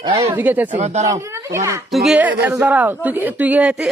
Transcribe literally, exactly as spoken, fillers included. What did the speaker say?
জিজ্ঞেস। এবার দাঁড়াও, তোমার তুই কি এত দাঁড়াও, তুই কি- তুই কি?